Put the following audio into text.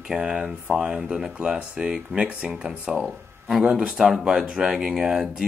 Can find on a classic mixing console. I'm going to start by dragging a